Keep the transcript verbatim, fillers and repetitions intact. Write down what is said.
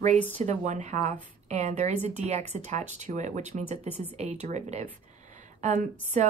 raised to the one half, and there is a dx attached to it, which means that this is a derivative. Um, so